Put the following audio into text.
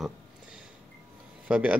فبأداة.